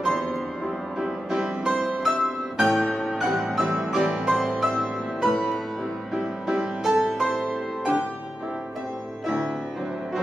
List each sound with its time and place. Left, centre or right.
1.0 s music: centre
6.1 s music: centre